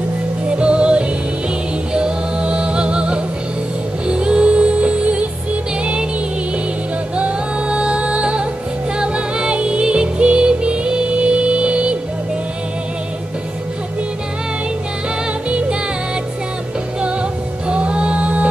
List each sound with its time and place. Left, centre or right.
0.5 s music: right
7.2 s music: right
17.0 s music: right